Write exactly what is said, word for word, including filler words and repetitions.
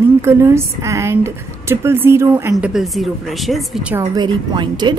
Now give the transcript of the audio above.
Colors and triple zero and double zero brushes, which are very pointed.